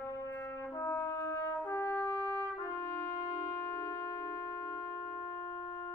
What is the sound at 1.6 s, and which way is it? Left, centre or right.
Trumpet, left.